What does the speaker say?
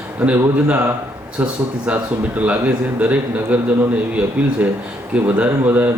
અને રોજના 600થી 700 મીટર લાગે છે. દરેક નગરજનોને એવી અપીલ છે કે વધારેમાં વધારે.